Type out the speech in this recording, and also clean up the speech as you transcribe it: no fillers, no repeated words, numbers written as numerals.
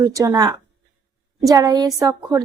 সূচনা। যারা এস অক্ষর।